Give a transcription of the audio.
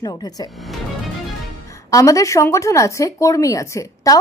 উঠেছে। আমাদের সংগঠন আছে, কর্মী আছে, তাও।